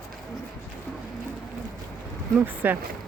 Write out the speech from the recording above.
Ну все.